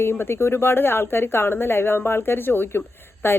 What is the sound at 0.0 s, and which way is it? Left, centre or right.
Speech, left.